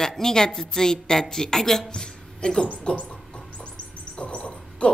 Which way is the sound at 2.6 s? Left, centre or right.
Left.